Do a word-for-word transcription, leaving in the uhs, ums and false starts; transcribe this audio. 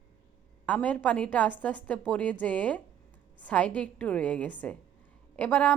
আমের পানিটা আস্তে আস্তে পড়ে যেয়ে সাইডে একটু রয়ে গেছে। এবার।